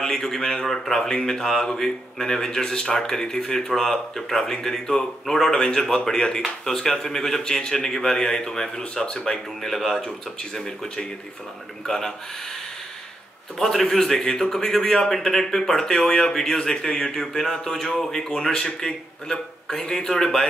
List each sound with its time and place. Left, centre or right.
0.0 s speech: centre
9.6 s speech: centre
10.0 s speech: centre
13.6 s a man's voice: centre
20.1 s speech: centre